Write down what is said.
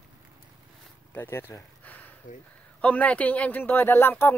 Đã chết rồi. Hôm nay thì anh em chúng tôi đã làm công.